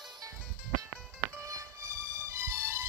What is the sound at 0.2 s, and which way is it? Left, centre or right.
Music, right.